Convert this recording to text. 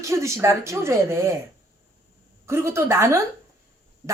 키우듯이 나를 키워줘야 돼. 그리고 또 나는.